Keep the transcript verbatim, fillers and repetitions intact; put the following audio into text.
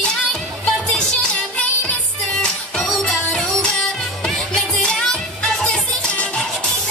Jij, wat is je naam? Hey mister, oh God, oh God. Met de rij achter zich aan.